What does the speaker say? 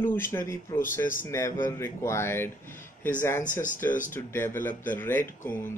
Evolutionary process never required his ancestors to develop the red cones.